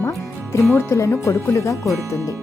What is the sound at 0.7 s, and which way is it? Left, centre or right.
Speech, left.